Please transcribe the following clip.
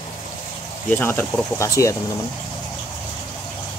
Dia sangat terprovokasi ya teman-teman.